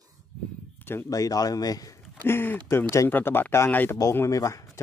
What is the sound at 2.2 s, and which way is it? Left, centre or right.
Speech, left.